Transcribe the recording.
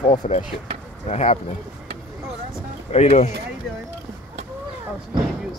Off of that shit. Not happening. Oh, that's not. How you doing? Hey, how you doing? Oh, she gave you.